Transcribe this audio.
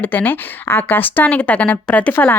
ఆ కష్టానికి తగిన ప్రతిఫలాన్ని.